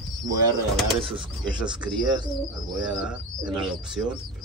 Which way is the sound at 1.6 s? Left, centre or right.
Centre.